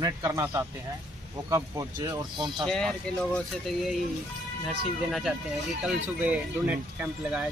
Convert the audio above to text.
Donate करना चाहते हैं वो कब पहुंचे और कौन सा शहर के लोगों से तो यही मैसेज देना चाहते हैं कि कल सुबह डोनेट कैंप लगाया।